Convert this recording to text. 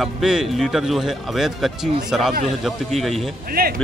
90 litre जो है अवैध कच्ची शराब जो है जब्त की गई है।